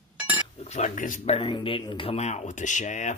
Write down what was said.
Looks like this bearing didn't come out with the shaft.